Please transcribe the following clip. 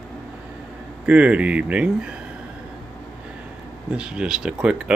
Good evening. This is just a quick